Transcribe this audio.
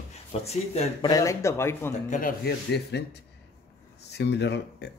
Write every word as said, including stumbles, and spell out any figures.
But see the color, But I like the white one. The color here different, similar.